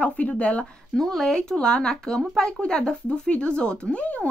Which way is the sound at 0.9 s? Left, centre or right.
Centre.